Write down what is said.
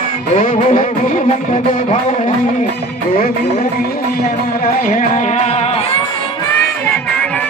கோகுலத்தில் வந்த கோபாலனே, கோவிந்தனே நாராயணா.